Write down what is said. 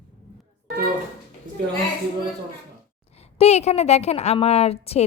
তো এখানে দেখেন আমার ছেলে।